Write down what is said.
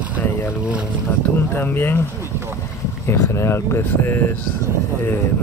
Hay algún atún también. Y en general peces.